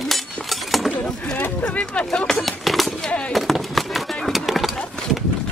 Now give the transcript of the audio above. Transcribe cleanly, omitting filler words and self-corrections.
To vypadá. Jej.